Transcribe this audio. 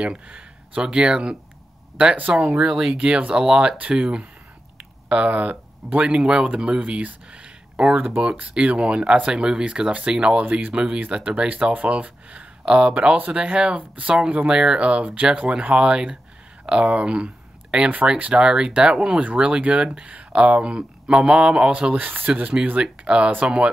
So again, that song really gives a lot to blending well with the movies or the books, either one. I say movies because I've seen all of these movies that they're based off of. But also they have songs on there of Jekyll and Hyde, Anne Frank's Diary. That one was really good. My mom also listens to this music somewhat.